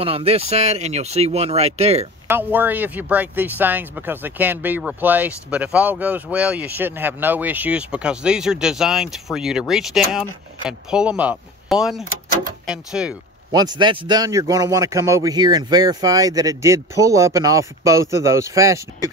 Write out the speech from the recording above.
One on this side, and you'll see one right there. Don't worry if you break these things because they can be replaced, but if all goes well, you shouldn't have no issues because these are designed for you to reach down and pull them up. 1 and 2. Once that's done, you're going to want to come over here and verify that it did pull up and off both of those fasteners. You